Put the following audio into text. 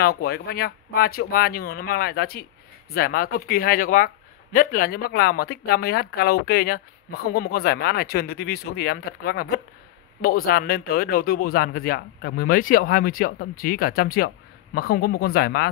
Nào của ấy các bác nhá, 3,3 triệu nhưng mà nó mang lại giá trị giải mã cực kỳ hay cho các bác. Nhất là những bác nào mà thích đam mê hát karaoke nhá, mà không có một con giải mã này truyền từ tivi xuống thì em thật các bác là vứt bộ dàn lên tới, đầu tư bộ dàn cái gì ạ, cả mười mấy triệu, 20 triệu, thậm chí cả trăm triệu mà không có một con giải mã.